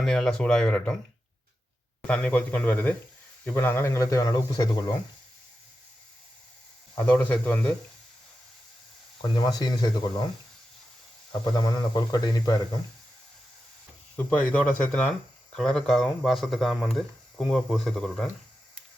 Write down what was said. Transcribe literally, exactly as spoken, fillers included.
தண்ணி நல்லா சூடாகி வரட்டும். தண்ணி கொதிச்சு கொண்டு வருது. இப்போ நாங்கள் எங்களுக்கு தேவையான அளவு உப்பு சேர்த்துக்கொள்வோம். அதோடு சேர்த்து வந்து கொஞ்சமாக சீனி சேர்த்துக்கொள்வோம். அப்போ தான் வந்து அந்த கொழுக்கட்டை இனிப்பாக இருக்கும். இப்போ இதோட சேர்த்து நான் கலருக்காகவும் வாசத்துக்காகவும் வந்து குங்குமப்பூ சேர்த்துக்கொள்கிறேன்.